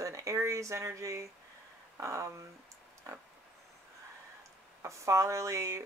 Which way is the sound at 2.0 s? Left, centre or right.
Right.